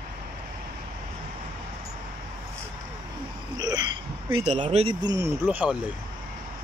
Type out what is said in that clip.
إيه ده؟ العربية دي بدون لوحة ولا إيه؟